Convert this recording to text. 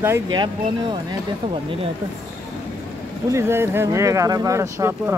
दाइ झ्याप बन्यो भने त्यस्तो भनिदिने हो त। पुलिस 11 12 17।